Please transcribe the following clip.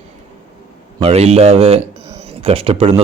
മഴയില്ലാതെ കഷ്ടപ്പെടുന്ന.